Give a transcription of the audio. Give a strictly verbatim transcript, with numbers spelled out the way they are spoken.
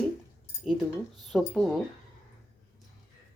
ಇದು ಸೊಪ್ಪು.